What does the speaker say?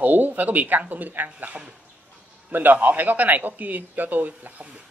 Hũ, phải có bì căng tôi mới được ăn là không được. Mình đòi hỏi phải có cái này có kia cho tôi là không được.